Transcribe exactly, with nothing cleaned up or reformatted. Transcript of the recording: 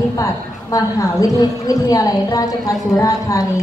ธิปัตย์มหาวิทยาลัยราชภัฏสุราษฎร์ธานี